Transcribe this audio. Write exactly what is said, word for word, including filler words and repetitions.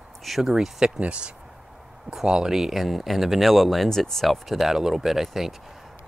Sugary thickness quality, and, and the vanilla lends itself to that a little bit, I think.